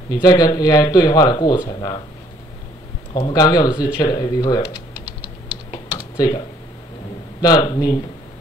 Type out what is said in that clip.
你在跟 AI 对话的过程啊，我们刚刚用的是 Chat Everywhere 这个，那你。